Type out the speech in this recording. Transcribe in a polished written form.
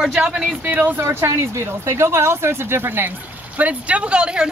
Or Japanese beetles or Chinese beetles. They go by all sorts of different names. But it's difficult here in